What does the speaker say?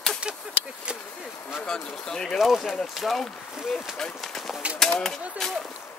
On a encore une grosse Les grosses, il y en a-tu d'autres? Oui. C'est bon, c'est bon.